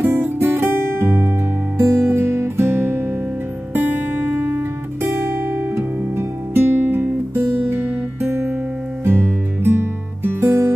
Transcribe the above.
(no speech)